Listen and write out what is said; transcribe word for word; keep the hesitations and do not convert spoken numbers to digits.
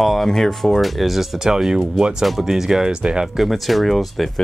All I'm here for is just to tell you what's up with these guys. They have good materials, they fit.